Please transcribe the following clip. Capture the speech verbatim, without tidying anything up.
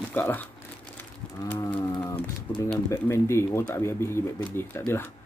Buka lah. Ha, bersempena dengan Batman Day. Oh, tak habis-habis lagi Batman Day. Tak adalah.